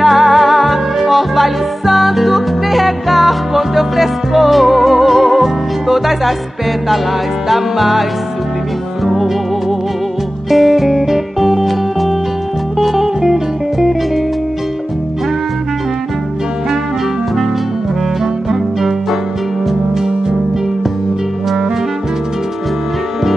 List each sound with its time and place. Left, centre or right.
0.0 s music: centre
7.4 s music: centre
9.0 s music: centre
18.2 s music: centre